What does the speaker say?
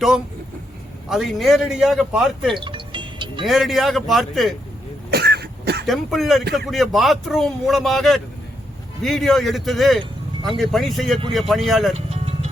அதை நேரடியாக பார்த்து டெம்பிள்ல இருக்கக்கூடிய பாத்ரூம் மூலமாக வீடியோ எடுத்தது அங்கே பணி செய்யக்கூடிய பணியாளர்.